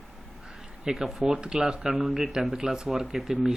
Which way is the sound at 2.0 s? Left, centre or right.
Centre.